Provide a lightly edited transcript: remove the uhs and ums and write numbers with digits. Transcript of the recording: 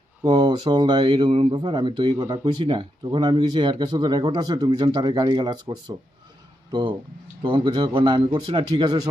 সলদা এরকম এরকম ব্যাপার, আমি তো এই কথা কইছি না। তখন আমি কইছি এর কাছে তো রেকর্ড আছে, তুমি যেন তার গাড়ি গালাজ করছো। তো তখন কইছে না আমি করছি না, ঠিক আছে।